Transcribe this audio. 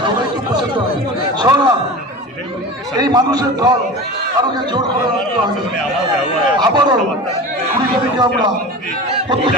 সবাই তো প্রচার হয়। শোনা, এই মানুষের দল, কারোকে জোর করে আনতে হয় না। আবারও 20 তারিখে আমরা।